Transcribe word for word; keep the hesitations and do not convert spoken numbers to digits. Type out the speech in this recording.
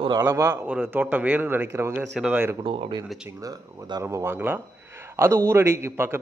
ஒரு அளவாக ஒரு தோட்டம் வேணும்னு நினைக்கிறவங்க, சின்னதாக இருக்கணும் அப்படின்னு நினச்சிங்கன்னா தாராளமாக வாங்கலாம். அது ஊரடிக்கு பக்கத்தில்.